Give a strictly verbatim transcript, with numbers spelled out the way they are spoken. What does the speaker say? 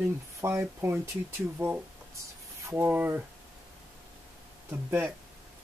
five point two two volts for the B E C.